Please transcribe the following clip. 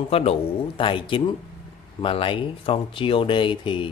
Có đủ tài chính mà lấy con Chiode thì.